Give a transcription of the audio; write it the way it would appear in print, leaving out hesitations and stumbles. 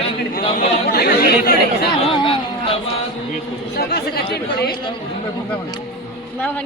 ನಾವು.